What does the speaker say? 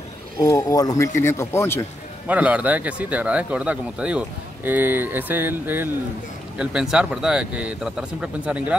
o a los 1500 ponches. Bueno, la verdad es que sí, te agradezco, ¿verdad? Como te digo, es el pensar, ¿verdad? Que tratar siempre de pensar en grande.